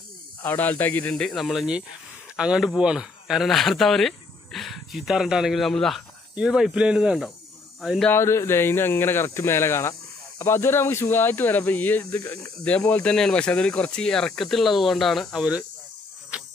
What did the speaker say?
അവിടെ ആൾട്ടാക്കിയിട്ടുണ്ട്. നമ്മളിനി അങ്ങോട്ട് പോവാണ്. കാരണം നേരത്തെ അവർ ചീത്താറിട്ടാണെങ്കിൽ നമ്മളിതാ ഈ ഒരു പൈപ്പ് ലൈൻ കണ്ടോ, അതിന്റെ ആ ഒരു ലൈൻ അങ്ങനെ കറക്റ്റ് മേലെ കാണാം. അപ്പോൾ അതുവരെ നമുക്ക് സുഖമായിട്ട് വരാം. അപ്പോൾ ഈ ഇത് ഇതേപോലെ തന്നെയാണ്, പക്ഷെ അതൊരു കുറച്ച് ഇറക്കത്തിലുള്ളത് കൊണ്ടാണ് അവർ.